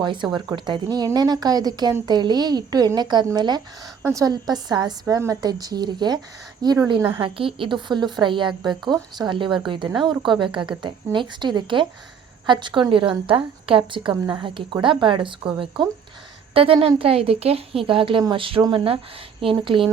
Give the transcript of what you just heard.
Voice over ಕೊಡ್ತಾಯಿದ್ದೀನಿ. ಎಣ್ಣೆನ ಕಾಯೋದಕ್ಕೆ ಅಂತೇಳಿ ಇಟ್ಟು ಎಣ್ಣೆ ಕಾದ್ಮೇಲೆ ಒಂದು ಸ್ವಲ್ಪ ಸಾಸಿವೆ ಮತ್ತು ಜೀರಿಗೆ, ಈರುಳ್ಳಿನ ಹಾಕಿ ಇದು ಫುಲ್ಲು ಫ್ರೈ ಆಗಬೇಕು. ಸೊ ಅಲ್ಲಿವರೆಗೂ ಇದನ್ನು ಹುರ್ಕೋಬೇಕಾಗುತ್ತೆ. ನೆಕ್ಸ್ಟ್ ಇದಕ್ಕೆ ಹಚ್ಕೊಂಡಿರೋಂಥ ಕ್ಯಾಪ್ಸಿಕಮ್ನ ಹಾಕಿ ಕೂಡ ಬಾಡಿಸ್ಕೋಬೇಕು. ತದನಂತರ ಇದಕ್ಕೆ ಈಗಾಗಲೇ ಮಶ್ರೂಮನ್ನು ಏನು ಕ್ಲೀನ್.